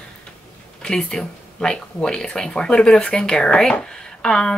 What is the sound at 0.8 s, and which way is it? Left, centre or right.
Speech, centre.